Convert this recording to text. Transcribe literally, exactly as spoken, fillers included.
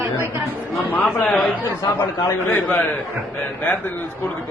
நான் மாப்பிள்ளை வயிற்றுக்கு சாப்பாடு காலை. இப்ப நேரத்துக்கு ஸ்கூலுக்கு.